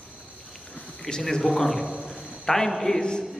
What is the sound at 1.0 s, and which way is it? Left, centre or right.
Speech, centre.